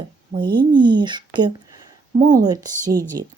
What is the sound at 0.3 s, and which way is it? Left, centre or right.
Speech, centre.